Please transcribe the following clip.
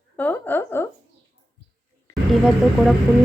ಓ ಓ ಓ. ಇವತ್ತು ಕೂಡ ಫುಲ್.